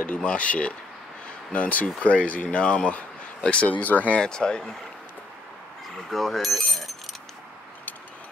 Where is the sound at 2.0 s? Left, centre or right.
Left.